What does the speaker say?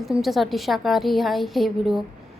तुमच्यासाठी शाकाहारी आहे हे व्हिडिओ.